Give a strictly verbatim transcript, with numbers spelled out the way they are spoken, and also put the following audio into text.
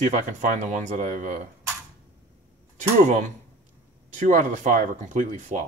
See if I can find the ones that I've, uh, two of them, two out of the five are completely flawless.